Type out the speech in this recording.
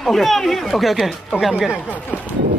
Okay, I'm good.